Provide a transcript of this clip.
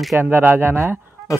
के अंदर आ जाना है।